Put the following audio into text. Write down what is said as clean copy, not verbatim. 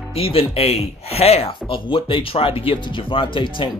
Even a half of what they tried to give to Gervonta Tank